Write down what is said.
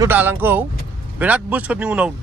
दालांखौ बिराद बोसोरनि उनाव।